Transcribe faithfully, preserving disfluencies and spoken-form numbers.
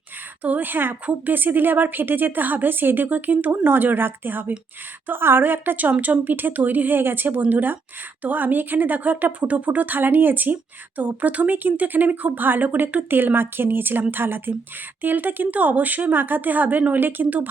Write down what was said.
তো হ্যাঁ, খুব বেশি দিলে আবার ফেটে যেতে হবে, সেই দিকেও কিন্তু নজর রাখতে হবে। তো আরও একটা চমচম পিঠে তৈরি হয়ে গেছে বন্ধুরা। তো আমি এখানে দেখো একটা ফুটো ফুটো থালা নিয়েছি। তো প্রথমে কিন্তু এখানে আমি খুব ভালো করে একটু তেল মাখিয়ে নিয়েছিলাম থালাতে। তেলটা কিন্তু অবশ্যই মাখাতে হবে, নইলে কিন্তু।